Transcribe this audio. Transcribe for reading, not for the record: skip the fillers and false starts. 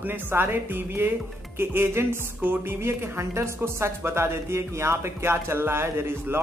अपने सारे टीवीए के एजेंट्स को, टीवीए के हंटर्स को सच बता देती है कि यहाँ पे क्या चल रहा है। There is.